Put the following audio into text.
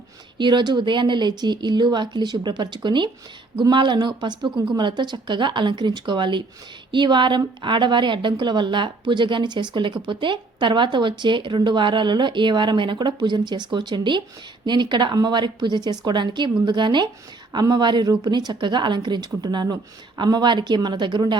ఈరోజు ఉదయాన్నే లేచి ఇల్లు వాకిలి శుభ్రపరచుకొని గుమ్మాలను పసుపు కుంకుమలతో చక్కగా అలంకరించుకోవాలి. ఈ వారం ఆడవారి అడ్డంకుల వల్ల పూజగాని చేసుకోలేకపోతే తర్వాత వచ్చే 2 వారాలలో ఏ వారమైనా కూడా పూజను చేసుకోవచ్చండి. నేను ఇక్కడ అమ్మవారికి పూజ చేసుకోవడానికి ముందుగానే అమ్మవారి రూపుని చక్కగా అలంకరించుకుంటున్నాను. అమ్మవారికి మన దగ్గరుండే